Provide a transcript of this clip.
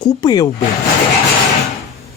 Купив би.